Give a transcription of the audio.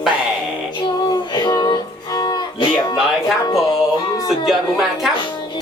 แปะ เรียบร้อยครับผมสุดยอดมากๆครับ